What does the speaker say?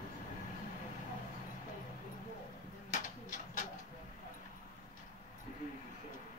Continues to show.